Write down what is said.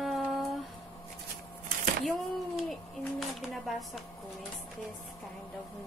Yung binabasa ko is this kind of